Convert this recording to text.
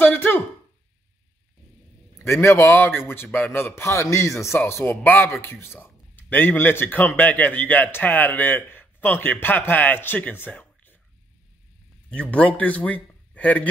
Sunday too. They never argue with you about another Polynesian sauce or a barbecue sauce. They even let you come back after you got tired of that funky Popeyes chicken sandwich. You broke this week, had to get